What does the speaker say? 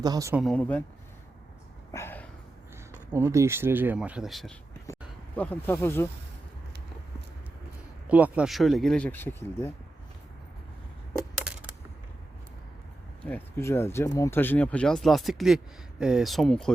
Daha sonra onu değiştireceğim arkadaşlar. Bakın takozu kulaklar şöyle gelecek şekilde. Evet, güzelce montajını yapacağız. Lastikli somun koy.